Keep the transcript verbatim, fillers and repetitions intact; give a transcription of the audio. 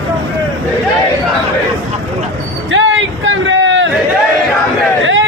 Jai Congress! Jai.